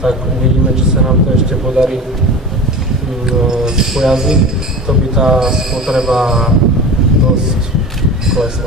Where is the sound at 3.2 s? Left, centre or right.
Centre.